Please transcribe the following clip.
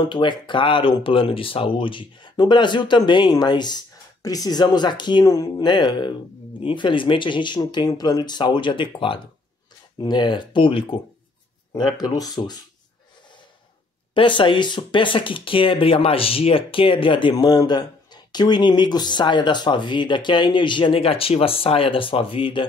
Quanto é caro um plano de saúde. No Brasil também, mas precisamos aqui, né? Infelizmente a gente não tem um plano de saúde adequado, né? Público, né? Pelo SUS. Peça isso, peça que quebre a magia, quebre a demanda, que o inimigo saia da sua vida, que a energia negativa saia da sua vida.